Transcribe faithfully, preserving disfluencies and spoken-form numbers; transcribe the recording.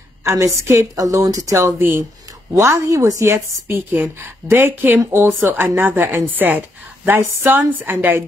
am escaped alone to tell thee. While he was yet speaking, there came also another and said, Thy sons and thy